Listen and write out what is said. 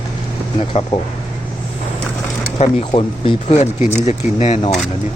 นะครับผม ถ้ามีคนมีเพื่อนกินนี่จะกินแน่นอนนะเนี่ย